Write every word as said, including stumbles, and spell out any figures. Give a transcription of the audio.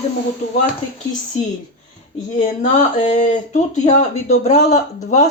Будемо готувати кисіль. Є На, е, тут я відобрала два.